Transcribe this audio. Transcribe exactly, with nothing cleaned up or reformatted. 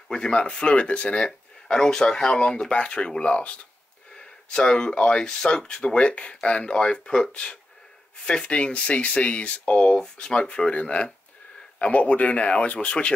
With the amount of fluid that's in it, and also how long the battery will last. So I soaked the wick and I've put fifteen C C's of smoke fluid in there. And what we'll do now is we'll switch it.